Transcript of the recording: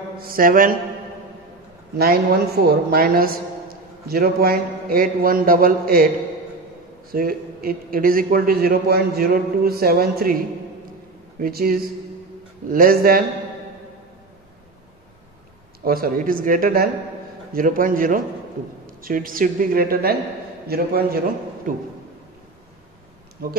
7914 minus 0.8188, so it is equal to 0.0273, which is less than, oh sorry, it is greater than 0.02. So it should be greater than 0.02. Okay.